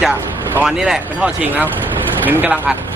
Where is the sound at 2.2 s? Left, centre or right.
Right.